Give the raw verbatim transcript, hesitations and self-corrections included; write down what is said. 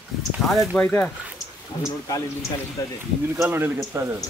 College ಬೈತೆ. ಅದು ನೋಡಿ, ಕಾಲು ಹಿಂದಿನ ಕಾಲು ಎಂತ ಇದೆ. ಹಿಂದಿನ ಕಾಲು ನೋಡಿ ಗೆತ್ತಾ ಇದೆ ಅದು.